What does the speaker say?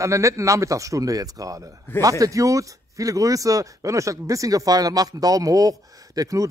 An der netten Nachmittagsstunde jetzt gerade. Macht es gut, viele Grüße. Wenn euch das ein bisschen gefallen hat, macht einen Daumen hoch. Der Knut.